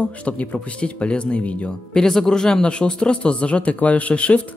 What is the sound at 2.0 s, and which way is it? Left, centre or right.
Speech, centre.